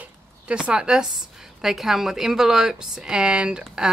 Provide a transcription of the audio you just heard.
Just like this. They come with envelopes and